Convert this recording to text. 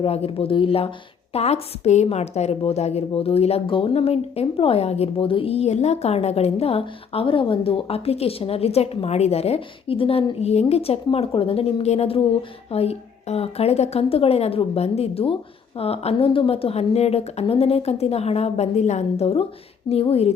ಆಗಿರ್ಬೋದು, ಇಲ್ಲ tax pay ಮಾಡ್ತಾ ಇರ್ಬೋದಾಗಿರ್ಬೋದು, ಇಲ್ಲ ಗೌರ್ನಮೆಂಟ್ ಎಂಪ್ಲಾಯ್ ಆಗಿರ್ಬೋದು, ಈ ಎಲ್ಲ ಕಾರಣಗಳಿಂದ ಅವರ ಒಂದು ಅಪ್ಲಿಕೇಶನ್ನ ರಿಜೆಕ್ಟ್ ಮಾಡಿದ್ದಾರೆ. ಇದನ್ನು ಹೆಂಗೆ ಚೆಕ್ ಮಾಡ್ಕೊಳ್ಳೋದಂದರೆ, ನಿಮಗೇನಾದರೂ ಕಳೆದ ಕಂತುಗಳೇನಾದರೂ ಬಂದಿದ್ದು 11 ಮತ್ತು 12, 11ನೇ ಕಂತಿನ ಹಣ ಬಂದಿಲ್ಲ ಅಂದವರು ನೀವು ಈ ರೀತಿ.